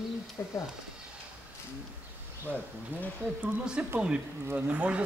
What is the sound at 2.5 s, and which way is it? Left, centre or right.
Speech, right.